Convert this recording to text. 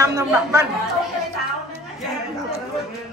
Năm nông bạc bánh.